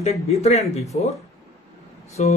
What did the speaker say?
Take B3 and B4. So